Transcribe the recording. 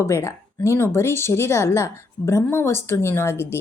ಬೇಡ. ನೀನು ಬರೀ ಶರೀರ ಅಲ್ಲ, ಬ್ರಹ್ಮವಸ್ತು ನೀನು ಆಗಿದ್ದೀಯ.